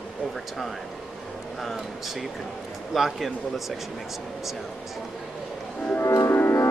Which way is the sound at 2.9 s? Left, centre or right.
Centre.